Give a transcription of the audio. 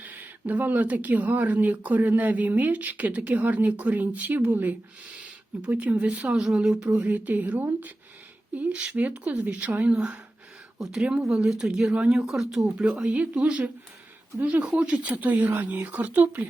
Давала такі гарні кореневі мички, такі гарні корінці були. І потім висаджували в прогрітий ґрунт і швидко, звичайно, отримували тоді ранню картоплю. А їй дуже, дуже хочеться тої ранньої картоплі.